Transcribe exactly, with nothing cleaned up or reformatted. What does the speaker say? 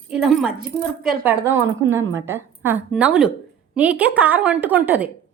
ఇలా మజ్జిగ మిరపకాయలు పెడదాం అనుకున్నాను అనమాట. నవ్వులు నీకే కారం అంటుకుంటుంది.